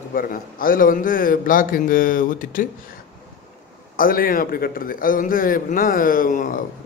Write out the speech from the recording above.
பாருங்கள், அதில் வந்து பிளாக் இங்கே ஊற்றிட்டு அதுலேயும் அப்படி கட்டுறது. அது வந்து எப்படின்னா.